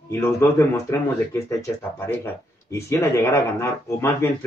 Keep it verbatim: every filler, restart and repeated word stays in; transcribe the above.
Y los dos demostremos de qué está hecha esta pareja. Y si él la llegara a ganar, o más bien.